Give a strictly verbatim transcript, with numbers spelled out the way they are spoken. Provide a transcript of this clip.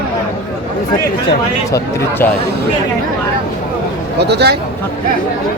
ছত্রিশ চাই। কত চাই?